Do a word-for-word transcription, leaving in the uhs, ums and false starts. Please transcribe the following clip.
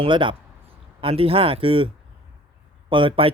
ระดับ อันที่ ห้า คือ เปิดไป